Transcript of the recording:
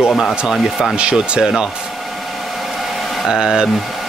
Amount of time, your fan should turn off.